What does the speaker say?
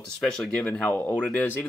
especially given how old it is. Even